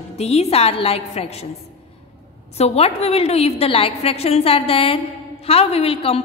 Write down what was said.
These are like fractions. So what we will do if the like fractions are there? How we will